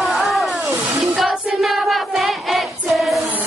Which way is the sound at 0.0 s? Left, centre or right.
Centre.